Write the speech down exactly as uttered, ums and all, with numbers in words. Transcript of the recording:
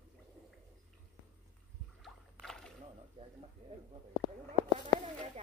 Nó nó chơi cái mắt dễ không có tiền.